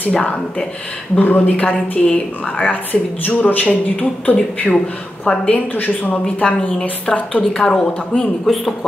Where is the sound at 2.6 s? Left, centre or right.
Left.